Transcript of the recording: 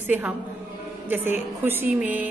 से हम जैसे खुशी में।